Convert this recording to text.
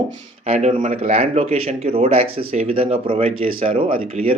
And మనకి land లొకేషన్కి road access ఏ విధంగా ప్రొవైడ్ చేశారో అది క్లియర్.